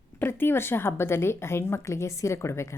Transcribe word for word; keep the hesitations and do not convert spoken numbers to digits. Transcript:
ಪ್ರತಿ ವರ್ಷ ಹಬ್ಬದಲ್ಲಿ ಹೆಣ್ಮಕ್ಳಿಗೆ ಸೀರೆ ಕೊಡಬೇಕಂತ.